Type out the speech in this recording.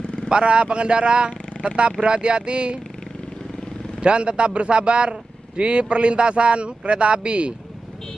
Para pengendara tetap berhati-hati dan tetap bersabar di perlintasan kereta api.